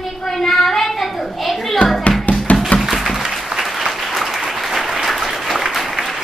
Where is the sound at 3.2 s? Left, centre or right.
Centre.